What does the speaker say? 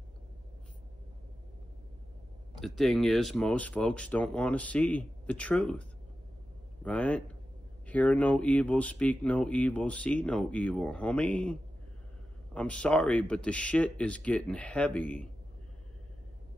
The thing is, most folks don't want to see the truth, right? Hear no evil, speak no evil, see no evil, homie. I'm sorry, but the shit is getting heavy.